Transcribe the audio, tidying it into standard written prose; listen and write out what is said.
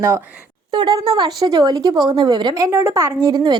തുടർന്ന് വർഷ ജോലിക്ക് പോകുന്ന വിവരം എന്നോട് പറഞ്ഞിരുന്നു.